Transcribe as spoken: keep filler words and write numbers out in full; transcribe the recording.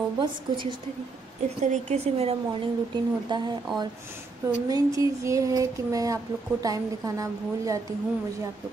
बस कुछ इस तरीके इस तरीके से मेरा मॉर्निंग रूटीन होता है। और तो मेन चीज़ ये है कि मैं आप लोग को टाइम दिखाना भूल जाती हूँ, मुझे आप लोग।